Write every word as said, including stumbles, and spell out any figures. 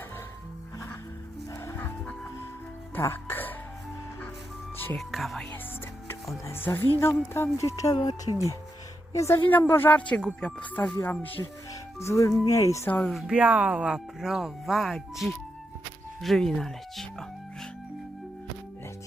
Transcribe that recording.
Tak. Ciekawa jestem, czy one zawiną tam, gdzie trzeba, czy nie. Nie zawiną, bo żarcie głupia postawiłam się w złym miejscu. O, już biała prowadzi. Żywina leci. O, leci.